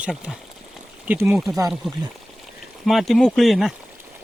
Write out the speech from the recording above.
शकता किती मोठं दार फुटलं. माती मोकळी आहे ना.